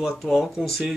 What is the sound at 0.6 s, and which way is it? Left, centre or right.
Speech, centre.